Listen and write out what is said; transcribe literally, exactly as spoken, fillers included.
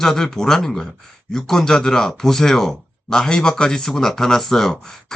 유권자들 보라는 거예요. 유권자들아, 보세요. 나 하이바까지 쓰고 나타났어요.